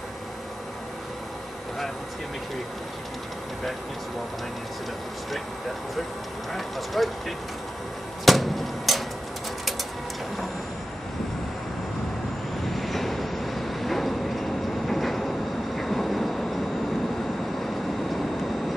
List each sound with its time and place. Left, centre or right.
6.5 s speech: centre
8.3 s a sound: centre
12.6 s train: centre